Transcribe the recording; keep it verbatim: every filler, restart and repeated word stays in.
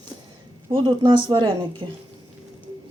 Будуть у нас вареники.